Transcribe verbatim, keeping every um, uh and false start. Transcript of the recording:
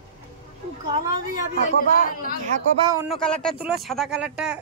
হাকোবা হাকোবা অন্য কালারটা তুলো, সাদা কালারটা।